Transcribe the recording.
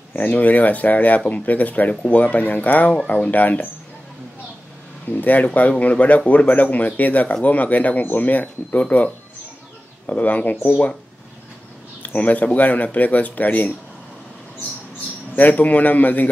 Yaani huyo leo asale hapa, mpeleke hospitali kubwa hapa Nyangao au Ndanda. Mzee alikuwa yupo, baada ya kurudi, baada ya kumwekeza akagoma, akaenda kumgomea mtoto wa babangu mkubwa. Mwambia sababu gani unapeleka hospitalini? Sasa alipomuona mazingira.